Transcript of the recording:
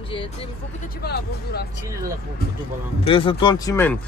Trebuie făcută ceva la bordura asta. Cine l-a făcut după la Trebuie să torn ciment.